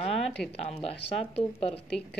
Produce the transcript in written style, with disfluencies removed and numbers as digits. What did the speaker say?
ditambah 1 per 3.